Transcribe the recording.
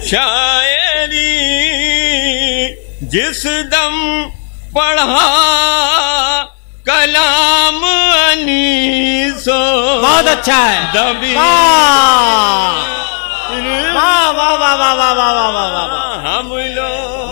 शायरी जिस दम पढ़ा कलाम अनीसो। बहुत अच्छा है। दबी वाह वाह वाह वाह वाह वाह वाह वाह वाह। हम लोग।